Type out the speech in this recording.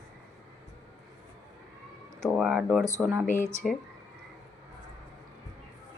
તો આ 150ના બે છે.